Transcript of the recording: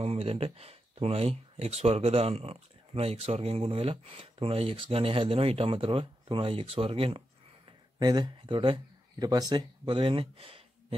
මම මෙතනට 3x වර්ග දාන්න ඕන. 3x වර්ගයෙන් ගුණ වෙලා 3x ඝනය හැදෙනවා. ඊට අමතරව 3x වර්ග එනවා. නේද? එතකොට ඊට පස්සේ මොකද වෙන්නේ?